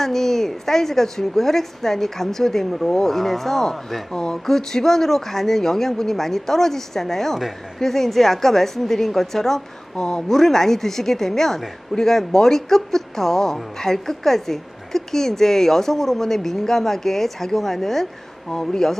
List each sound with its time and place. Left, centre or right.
0.0 s a woman's voice: centre
4.1 s a woman's voice: left
9.9 s speech: left
10.3 s a woman's voice: centre